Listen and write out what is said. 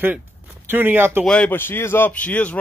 Tuning out the way, but she is up. She is